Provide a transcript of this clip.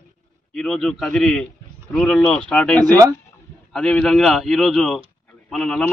ఈరోజు కదిరి రూరల్లో స్టార్ట్ అయింది. అదేవిధంగా ఈరోజు మన నల్లమ.